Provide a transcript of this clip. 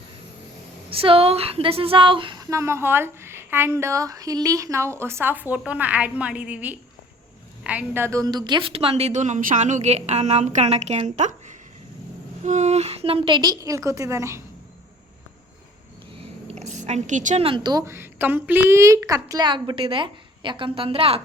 So this is how ನಮ್ಮ ಹಾಲ್. And ಇಲ್ಲಿ ನಾವು ಹೊಸ ಫೋಟೋನ ಆ್ಯಡ್ ಮಾಡಿದ್ದೀವಿ. ಆ್ಯಂಡ್ ಅದೊಂದು ಗಿಫ್ಟ್ ಬಂದಿದ್ದು ನಮ್ಮ ಶಾನುಗೆ ನಾಮಕರಣಕ್ಕೆ ಅಂತ. ನಮ್ಮ ಟೆಡಿ ಇಲ್ಲಿ ಕೂತಿದ್ದಾನೆ. S, and kitchen ಅಂತೂ ಕಂಪ್ಲೀಟ್ ಕತ್ತಲೆ ಆಗಿಬಿಟ್ಟಿದೆ, ಯಾಕಂತಂದರೆ.